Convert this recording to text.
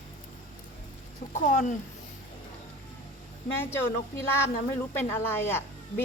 ทุกคน แม่เจอนกพิราบนะ ไม่รู้เป็นอะไรอะ่ะ